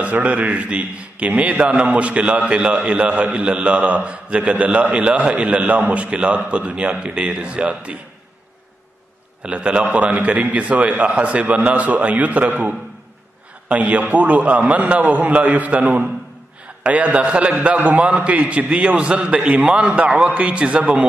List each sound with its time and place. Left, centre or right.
0.0 s a man's voice: right
9.4 s a man's voice: right